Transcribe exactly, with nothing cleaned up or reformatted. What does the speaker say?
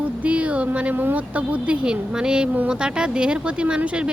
বুদ্ধি মানে মমত্ব বুদ্ধিহীন, মানে এই মমতাটা দেহের প্রতি মানুষের।